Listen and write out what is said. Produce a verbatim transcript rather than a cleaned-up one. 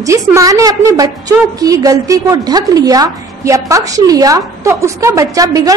जिस माँ ने अपने बच्चों की गलती को ढक लिया या पक्ष लिया तो उसका बच्चा बिगड़।